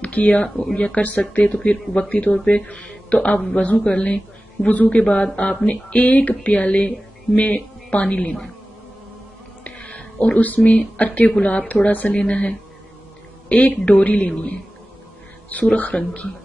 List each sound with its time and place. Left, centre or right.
0.0 s speech: left
2.0 s speech: left
2.3 s speech: left
4.6 s speech: left
9.7 s a sound: left
11.0 s speech: left
12.1 s speech: left
15.5 s speech: left